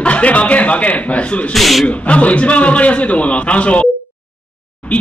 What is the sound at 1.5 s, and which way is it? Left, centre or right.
Speech, centre.